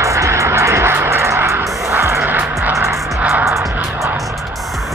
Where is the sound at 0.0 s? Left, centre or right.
Right; by 3.4 s centre.